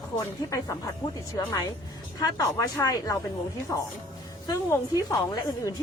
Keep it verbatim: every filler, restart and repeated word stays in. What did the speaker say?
คนที่ไปสัมผัสผู้ติดเชื้อไหม ถ้าตอบว่าใช่เราเป็นวงที่สอง ซึ่งวงที่สองและอื่นๆที่